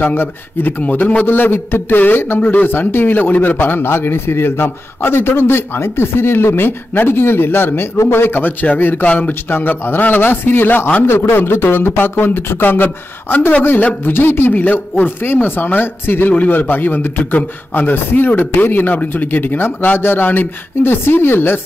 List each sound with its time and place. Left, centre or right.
0.0 s a man's voice: left